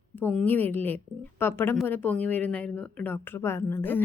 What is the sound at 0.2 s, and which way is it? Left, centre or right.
A woman's voice, centre.